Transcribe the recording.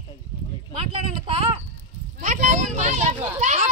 మాట్లాడండి.